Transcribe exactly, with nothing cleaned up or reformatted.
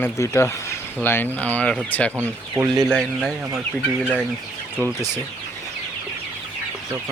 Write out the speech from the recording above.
দুইটা লাইন আমার হচ্ছে এখন পল্লী লাইন নাই, আমার পিটিভি লাইন চলতেছে। তো।